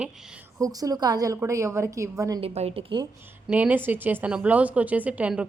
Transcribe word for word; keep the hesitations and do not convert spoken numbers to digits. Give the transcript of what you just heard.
హుక్స్లు కాజాలు కూడా ఎవరికి ఇవ్వనండి బయటికి, నేనే స్టిచ్ చేస్తాను. బ్లౌజ్కి వచ్చేసి టెన్ రూపీస్.